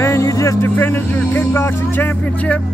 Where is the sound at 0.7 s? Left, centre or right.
Left.